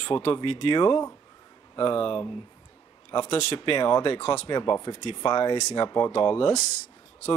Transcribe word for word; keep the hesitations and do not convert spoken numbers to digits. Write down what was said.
Photovideo. Um, after shipping and all that, it cost me about fifty-five Singapore dollars. So.